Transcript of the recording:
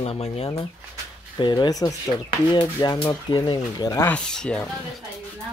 En la mañana, pero esas tortillas ya no tienen gracia.